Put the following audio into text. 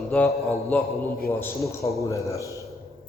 Allah onun duasını kabul eder.